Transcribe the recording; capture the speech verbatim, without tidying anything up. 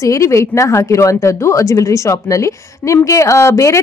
ಸೇರಿ ವೆಯ್ಟ್ ನ ಹಾಕಿರುವಂತದ್ದು jewellery shop ನಲ್ಲಿ. ನಿಮ್ಗೆ ಬೇರೆ.